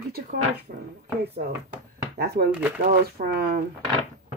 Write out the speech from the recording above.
Get your cards from. Okay, so that's where we get those from.